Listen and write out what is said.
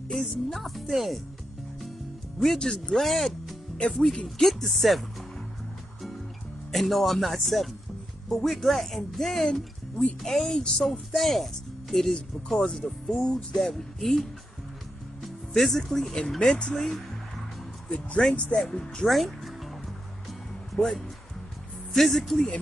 Is nothing. We're just glad if we can get to 70. And no, I'm not 70. But we're glad. And then we age so fast. It is because of the foods that we eat, physically and mentally, the drinks that we drink, but physically and